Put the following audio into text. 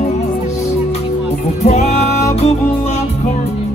Of a probable outcome.